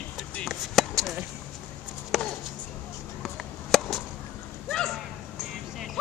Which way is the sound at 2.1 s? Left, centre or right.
Centre.